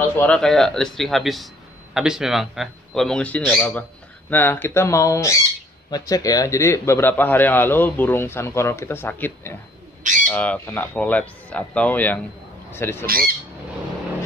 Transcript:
Suara kayak listrik habis, habis memang. Kalau mau ngisiin nggak apa-apa. Nah, kita mau ngecek ya. Jadi beberapa hari yang lalu burung sun conure kita sakit ya, kena prolaps atau yang bisa disebut.